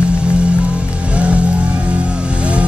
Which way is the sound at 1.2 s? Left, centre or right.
Right.